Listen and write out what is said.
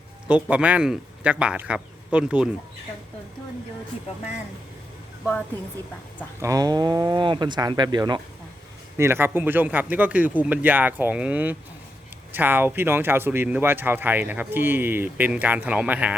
ตกประมาณจักบาทครับ ต้นทุน ต้นทุนอยู่ที่ประมาณบ่ถึง10 บาทจ้ะ อ๋อเพิ่นสารแป๊บเดียวเนาะ จ้ะ นี่แหละครับคุณผู้ชมครับ นี่ก็คือภูมิปัญญาของชาวพี่น้องชาวสุรินทร์หรือว่าชาวไทยนะครับ ที่เป็นการถนอมอาหาร